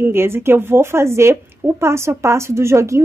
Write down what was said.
Lindeza, que eu vou fazer o passo a passo do joguinho.